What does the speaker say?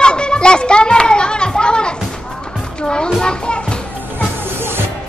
Las cámaras. Cámaras, cámaras. No.